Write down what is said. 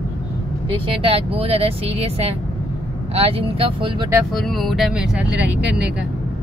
Patient आज बहुत ज़्यादा सीरियस हैं। आज इनका फुल बटा फुल मूड है मेरे साथ लड़ाई करने का।